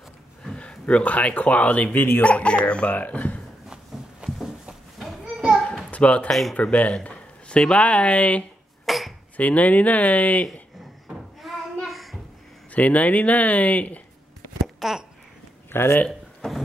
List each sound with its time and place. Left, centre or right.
0.6 s speech: left
2.2 s speech: left
3.6 s a sound: centre
5.9 s speech: left
8.8 s cough: centre
9.4 s speech: left
11.4 s a sound: centre
12.7 s speech: left
14.8 s babbling: centre
15.7 s speech: left
16.3 s a sound: centre